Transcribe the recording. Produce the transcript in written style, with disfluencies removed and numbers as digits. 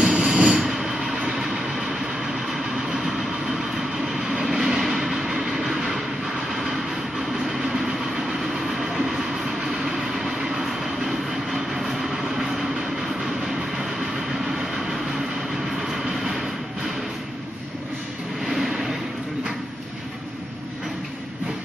(no speech)